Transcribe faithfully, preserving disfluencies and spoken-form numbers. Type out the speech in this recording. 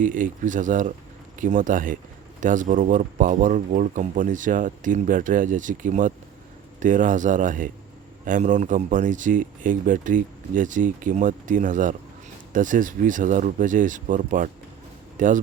एकवीस हजार किंमत आहे. त्याचबरोबर पॉवर गोल्ड कंपनीच्या तीन बॅटऱ्या, ज्याची किंमत तेरा हजार आहे. ॲमरॉन कंपनीची एक बॅटरी, ज्याची किंमत तीन हजार, तसेच वीस हजार रुपयाचे स्पेअर पार्ट. त्याच.